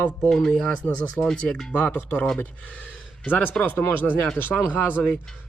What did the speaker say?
Повний газ на заслонці, як багато хто робить. Зараз просто можна зняти шланг газовий.